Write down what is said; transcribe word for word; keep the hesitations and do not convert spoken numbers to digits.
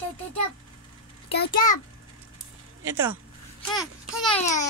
Ito.